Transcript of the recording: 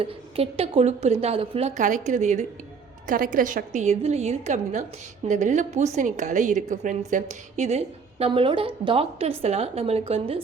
கெட்ட கொழுப்பு இருந்தால் அதை ஃபுல்லாக கரைக்கிறது எது, கரைக்கிற சக்தி எதில் இருக்குது அப்படின்னா இந்த வெள்ளை பூசணிக்காயில் இருக்குது ஃப்ரெண்ட்ஸு. இது நம்மளோட டாக்டர்ஸ் எல்லாம் நம்மளுக்கு வந்து.